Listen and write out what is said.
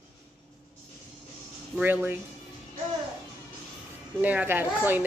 Really? Now I got to clean.